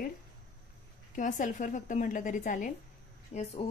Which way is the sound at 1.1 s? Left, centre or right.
Left.